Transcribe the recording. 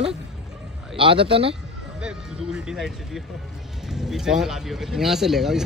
आदत है ना, उल्टी साइड से दियो, पीछे चला दियो, यहाँ से लेगा।